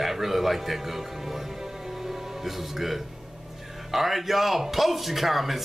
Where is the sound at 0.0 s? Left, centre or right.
Centre.